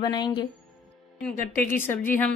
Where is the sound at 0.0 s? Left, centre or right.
Centre.